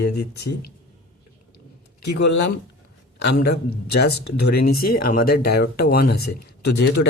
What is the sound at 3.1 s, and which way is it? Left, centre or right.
Speech, left.